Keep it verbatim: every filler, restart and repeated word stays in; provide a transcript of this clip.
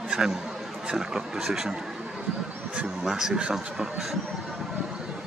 ten, ten o'clock position, two massive sunspots.